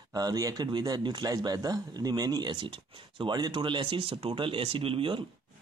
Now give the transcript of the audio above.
reacted with the neutralized by the remaining acid. So what is the total acid? So total acid will be your